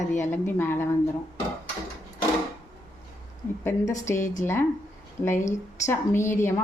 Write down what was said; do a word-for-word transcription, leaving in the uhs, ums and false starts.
அது எலம்பி மேலே வந்துடும். இப்போ இந்த ஸ்டேஜில் லைட்டாக மீடியமாக.